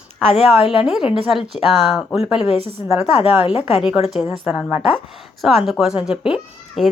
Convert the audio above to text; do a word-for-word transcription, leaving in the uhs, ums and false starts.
అదే ఆయిల్ అని రెండుసార్లు ఉల్లిపాయలు వేసేసిన తర్వాత అదే ఆయిల్లో కర్రీ కూడా చేసేస్తాను అనమాట. సో అందుకోసం చెప్పి.